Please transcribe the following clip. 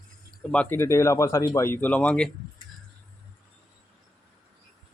تے باقی ڈیٹیل آپاں ساری بائی توں لواں گے۔